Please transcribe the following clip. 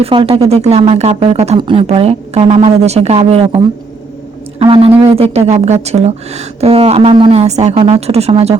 এই ফলটাকে দেখলে আমার গাবের কথা মনে পড়ে, কারণ আমাদের দেশে গাব এরকম। আমার নানি বাড়িতে একটা গাব গাছ ছিল, তো আমার মনে আছে এখনো ছোট সময় যখন।